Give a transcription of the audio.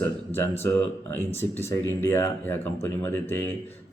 ज्यांचं insecticide India ह्या कंपनीमध्ये ते.